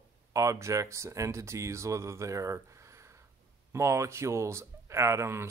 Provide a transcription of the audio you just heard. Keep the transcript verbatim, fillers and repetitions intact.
objects, entities, whether they are molecules, atoms,